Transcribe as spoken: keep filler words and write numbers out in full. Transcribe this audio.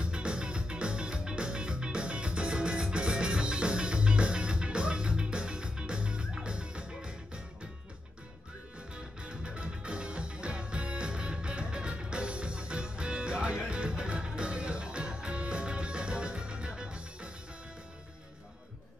(no speech)